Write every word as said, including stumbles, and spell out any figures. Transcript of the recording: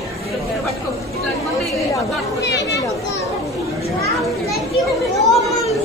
పట్టుకో. ఇట్లా అనుకుంటే.